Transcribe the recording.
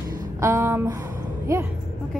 Yeah, okay.